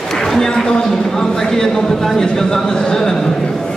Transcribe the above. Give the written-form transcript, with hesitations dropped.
Panie Antoni, mam takie jedno pytanie związane z żelem.